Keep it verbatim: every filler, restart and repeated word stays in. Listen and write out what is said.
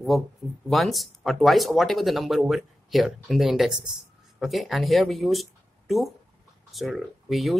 once or twice or whatever the number over here in the indexes. Okay, and here we use two, so we use.